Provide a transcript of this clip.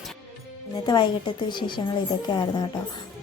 ഇന്നത്തെ വൈകിട്ടത്തെ വിശേഷങ്ങൾ ഇതൊക്കെയായിരുന്നു കേട്ടോ.